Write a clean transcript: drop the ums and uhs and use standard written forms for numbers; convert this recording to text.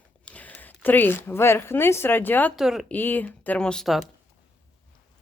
Три: верх-низ, радіатор і термостат.